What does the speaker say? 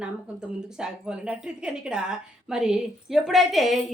నమ్మకంతో ముందుకు సాగిపోవాలండి. అటు రీతిగానే ఇక్కడ మరి ఎప్పుడైతే